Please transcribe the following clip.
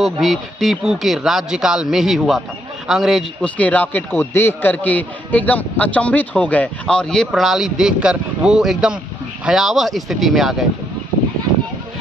भी टीपू के राज्यकाल में ही हुआ था। अंग्रेज उसके रॉकेट को देख करके एकदम अचंभित हो गए और ये प्रणाली देखकर वो एकदम भयावह स्थिति में आ गए थे।